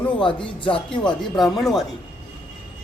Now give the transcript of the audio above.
मनुवादी, जातीवादी, ब्राह्मणवादी.